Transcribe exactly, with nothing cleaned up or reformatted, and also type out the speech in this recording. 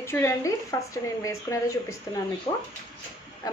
చూడండి, ఫస్ట్ నేను వేసుకునేదే చూపిస్తున్నాను మీకు.